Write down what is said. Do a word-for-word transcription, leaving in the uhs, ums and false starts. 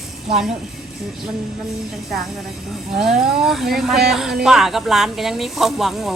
หวานอยู่ มันมันจางๆอะไรก็บ่ เออมันแข็งอันนี้ ป้ากับร้านก็ยังมีความหวังว่า